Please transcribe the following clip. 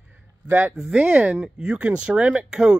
that then you can ceramic coat.